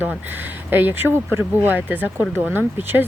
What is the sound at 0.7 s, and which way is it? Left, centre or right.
Speech, right.